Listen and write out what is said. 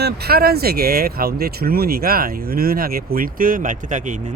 파란색의 가운데 줄무늬가 은은하게 보일 듯 말 듯하게 있는.